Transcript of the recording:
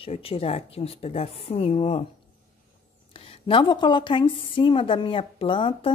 Deixa eu tirar aqui uns pedacinhos, ó. Não vou colocar em cima da minha planta.